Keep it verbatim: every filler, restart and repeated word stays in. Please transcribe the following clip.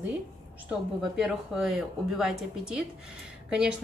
Чтобы, во-первых, убивать аппетит. Конечно,